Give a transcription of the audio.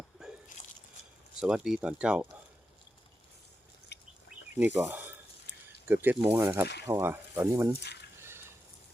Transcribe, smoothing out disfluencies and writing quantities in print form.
สวัสดีต๋อนเจ๊า นี่ก็เกือบ 7 โมงแล้วนะครับ เพราะว่าต๋อนนี้มัน